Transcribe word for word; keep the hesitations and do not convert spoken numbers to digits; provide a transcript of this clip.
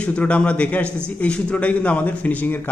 সূত্রটা আমরা দেখে আসতেছি, এই সূত্রটাই কিন্তু আমাদের ফিনিশিংয়ের।